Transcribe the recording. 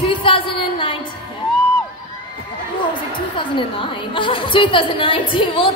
2019. Oh, was it 2009? 2019 World.